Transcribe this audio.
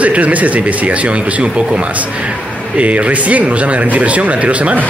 De 3 meses de investigación, inclusive un poco más, recién nos llaman a rendir versión la anterior semana.